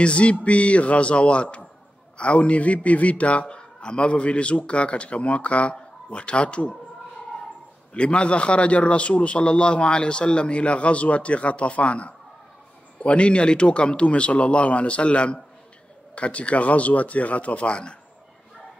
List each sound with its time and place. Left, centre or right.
0.0 s a man's voice: left
7.9 s a man's voice: left